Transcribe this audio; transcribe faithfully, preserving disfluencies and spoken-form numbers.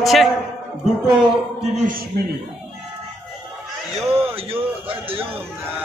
দুটো তিরিশ মিনিট। यो यो यो।